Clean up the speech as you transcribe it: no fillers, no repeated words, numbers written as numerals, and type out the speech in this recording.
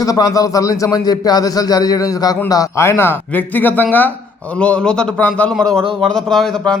ప్రాంతాలకు తరలించమని చెప్పి ఆదేశాలు జారీ చేయడం కాకుండా ఆయన వ్యక్తిగతంగా లోతట్టు ప్రాంతాలు మరియు వరద ప్రభావిత ప్రాంతాలు.